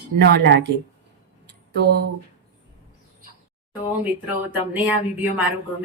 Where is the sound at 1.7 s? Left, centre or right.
Right.